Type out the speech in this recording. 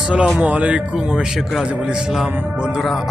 আসসালামু আলাইকুম, আমি শেখ রাজিবুল ইসলাম। বন্ধুরা,